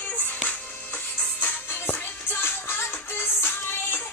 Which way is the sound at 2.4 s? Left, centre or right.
Left.